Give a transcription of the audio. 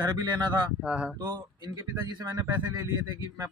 घर भी लेना था। हाँ। तो इनके पिताजी से मैंने पैसे ले लिए थे कि मैं।